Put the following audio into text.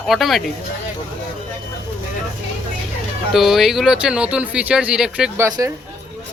Automatic. তো এইগুলো হচ্ছে নতুন ফিচার্স ইলেকট্রিক বাসের।